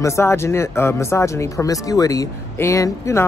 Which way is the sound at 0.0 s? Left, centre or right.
Centre.